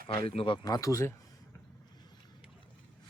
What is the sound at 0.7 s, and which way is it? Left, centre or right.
Speech, left.